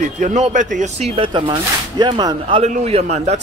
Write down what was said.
You know better, you see better, man. Yeah, man. Hallelujah, man. That's